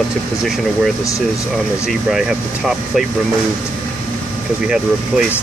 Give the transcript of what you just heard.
Relative position of where this is on the Xebra. I have the top plate removed because we had to replace